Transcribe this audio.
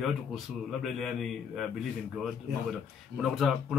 Watu kuhusu labda ile yani believe in God, mambo unakuta kuna.